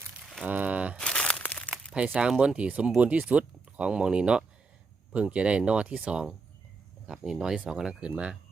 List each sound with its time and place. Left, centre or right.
0.4 s a sound: right
0.9 s crumpling: centre
2.0 s speech: centre